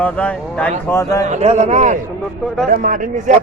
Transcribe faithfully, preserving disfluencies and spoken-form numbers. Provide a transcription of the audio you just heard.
খাওয়া যায়, ডাল খাওয়া যায়। সুন্দর তো এটা। মাটির নিচে।